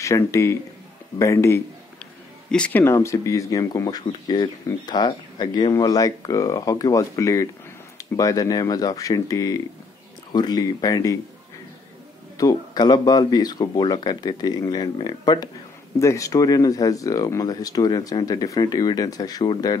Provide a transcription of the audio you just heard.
Shinty, bandy, इसके नाम से भी इस गेम को मशहूर किया था। A game like hockey was played by the name of shinty, hurley, bandy. तो क्लब बॉल भी इसको बोला करते थे इंग्लैंड में। But the historians has मतलब historians and the different evidence has showed that.